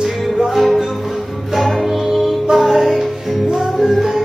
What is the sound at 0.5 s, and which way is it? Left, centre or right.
Music, centre.